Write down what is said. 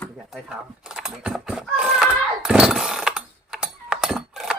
ขยะใต้เท้าเละ